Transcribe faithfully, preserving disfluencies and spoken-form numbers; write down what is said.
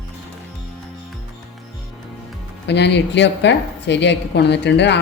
അപ്പോൾ ഞാൻ ഇഡ്ഡലിയൊക്കെ ശരിയാക്കി കൊണ്ടുവന്നിട്ടുണ്ട്.